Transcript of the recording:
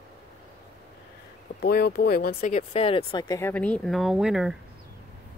But boy, oh boy, once they get fed, it's like they haven't eaten all winter.